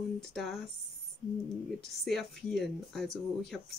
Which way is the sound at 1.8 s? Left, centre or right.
Centre.